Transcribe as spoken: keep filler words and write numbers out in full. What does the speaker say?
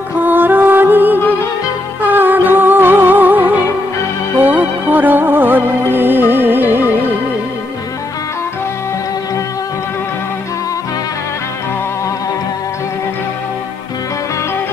頃にあの頃に。